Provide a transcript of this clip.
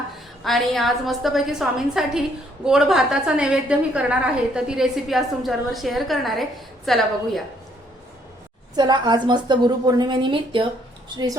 आणि आज मस्तपैकी स्वामींसाठी गोड भाताचा नैवेद्य मी करणार आहे, तर ती रेसिपी आज तुमच्याबरोबर शेअर करणार आहे. चला बघूया. चला, आज मस्त गुरुपौर्णिमेनिमित्त श्री.